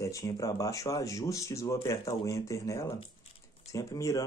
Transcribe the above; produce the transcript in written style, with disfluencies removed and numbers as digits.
Setinha para baixo, ajustes, vou apertar o Enter nela, sempre mirando.